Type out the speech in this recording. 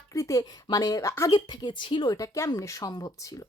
চাকরিতে মানে আগের থেকে ছিল, এটা কেমনে সম্ভব ছিল?